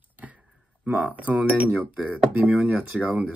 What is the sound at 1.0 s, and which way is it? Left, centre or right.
Speech, right.